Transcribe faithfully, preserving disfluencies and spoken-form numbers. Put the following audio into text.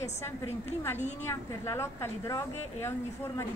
È sempre in prima linea per la lotta alle droghe e a ogni forma di